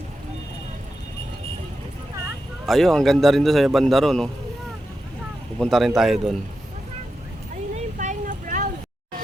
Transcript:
Ayun, ang ganda rin doon sa banda ron, no. Pupunta rin tayo doon. Ayun na yung payong na brown.